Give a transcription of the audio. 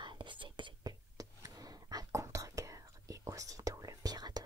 S'exécute à contre-cœur et aussitôt le pirate.